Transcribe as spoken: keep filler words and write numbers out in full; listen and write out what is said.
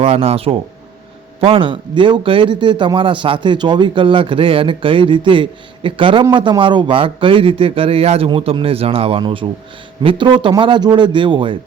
જવાના છો. પણ દેવ કઈ રીતે તમારા સાથે ચોવીસ કલાક રહે અને કઈ રીતે એ કર્મમાં તમારો ભાગ કઈ રીતે કરે એ આજ હું તમને જણાવવાનો છું. મિત્રો, તમારા જોડે દેવ હોય.